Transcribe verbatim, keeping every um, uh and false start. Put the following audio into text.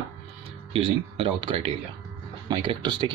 using Routh criteria. My characteristic.